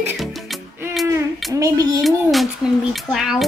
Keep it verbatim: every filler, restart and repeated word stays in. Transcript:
Mm, maybe the Indian one's gonna be proud.